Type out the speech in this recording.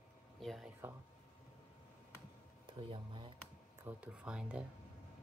Your iCloud to your Mac, go to Finder.